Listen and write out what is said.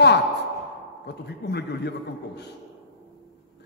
Wat op die oomblik jou lewe kan kos.